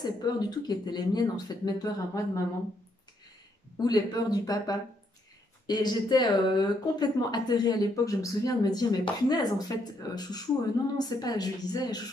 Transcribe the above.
Ces peurs du tout qui étaient les miennes en fait, mes peurs à moi de maman, ou les peurs du papa. Et j'étais complètement atterrée à l'époque, je me souviens de me dire, mais punaise, en fait, chouchou, non, non, c'est pas, je lui disais, chouchou,